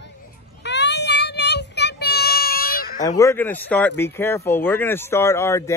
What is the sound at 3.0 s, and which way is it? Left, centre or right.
Speech, centre.